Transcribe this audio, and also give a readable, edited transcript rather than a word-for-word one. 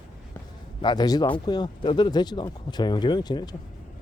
나대지도 않고요. 떠들어대지도 않고 조용조용 지내죠.